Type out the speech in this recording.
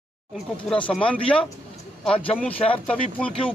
उनको पूरा सम्मान दिया। आज जम्मू शहर तवी पुल के।